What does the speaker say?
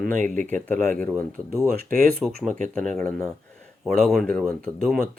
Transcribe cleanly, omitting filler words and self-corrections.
ಇಲ್ಲಿ ಕೆತ್ತಲಾಗಿರುವಂಥದ್ದು ಅಷ್ಟೇ ಸೂಕ್ಷ್ಮ ಕೆತ್ತನೆಗಳನ್ನು ಒಳಗೊಂಡಿರುವಂಥದ್ದು. ಮತ್ತು.